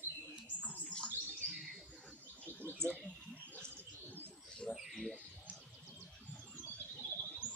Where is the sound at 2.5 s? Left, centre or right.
Right.